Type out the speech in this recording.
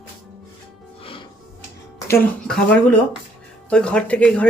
চলো খাবারগুলো ওই ঘর থেকে এই ঘরে।